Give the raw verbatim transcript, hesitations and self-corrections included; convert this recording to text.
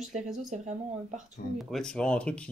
Juste les réseaux, c'est vraiment euh, partout. En fait, c'est vraiment un truc qui